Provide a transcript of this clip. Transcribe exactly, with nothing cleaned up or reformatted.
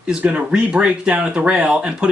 is gonna re-brake down at the rail and put